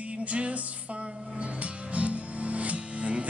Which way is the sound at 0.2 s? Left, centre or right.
Right.